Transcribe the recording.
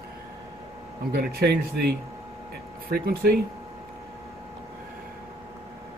I'm going to change the frequency.